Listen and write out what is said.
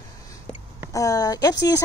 FC